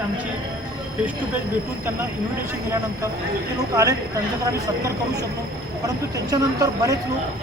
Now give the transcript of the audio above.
आमची face to face भेटून त्यांना इन्व्हिटेशन दिल्यानंतर ते लोक आले, त्यांचा तर आम्ही सत्कार करू शकलो. परंतु त्याच्यानंतर बरेच लोक.